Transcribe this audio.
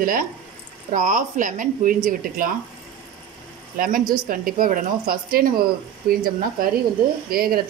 இதில் ஒரு of lemon புழிஞ்சு விட்டுக்கலாம். லெமன் ஜூஸ் கண்டிப்பாக விடணும். ஃபஸ்ட்டே நம்ம புழிஞ்சோம்னா கறி வந்து வேகிறதுக்கு.